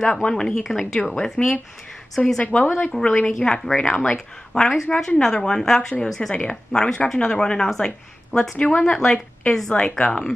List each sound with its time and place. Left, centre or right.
0.0 s speech: centre
2.2 s speech: left; by 9.8 s centre
9.8 s speech: left